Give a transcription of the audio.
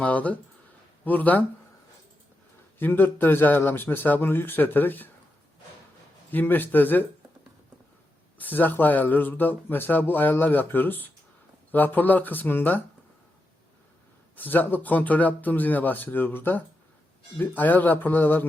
Vardı. Buradan 24 derece ayarlamış. Mesela bunu yükselterek 25 derece sıcaklığı ayarlıyoruz. Bu da mesela bu ayarlar yapıyoruz. Raporlar kısmında sıcaklık kontrolü yaptığımız yine bahsediyor burada. Bir ayar raporları var.